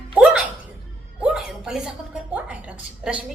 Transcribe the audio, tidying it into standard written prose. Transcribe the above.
कोण आहे ती? कोण आहे रुपाली चाकणकर? कोण आहे रश्मी?